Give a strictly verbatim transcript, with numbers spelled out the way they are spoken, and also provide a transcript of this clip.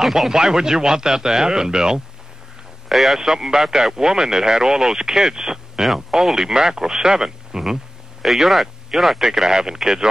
Well, why would you want that to happen, Bill? Hey, that's something about that woman that had all those kids. Yeah. Holy mackerel, seven. Mm-hmm. Hey, you're not you're not thinking of having kids,